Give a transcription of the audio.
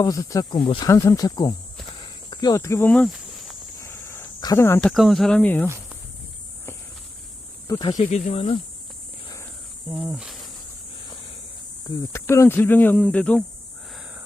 버섯 찾고 뭐 산삼 찾고, 그게 어떻게 보면 가장 안타까운 사람이에요. 또 다시 얘기하지만은 그 특별한 질병이 없는데도.